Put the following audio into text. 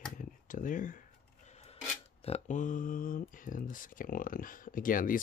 And into there. That one and the second one. Again, these